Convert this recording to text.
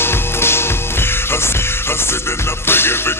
I sit and I pray every